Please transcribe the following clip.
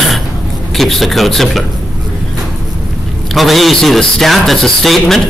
Keeps the code simpler. Over here you see the stat, that's a statement.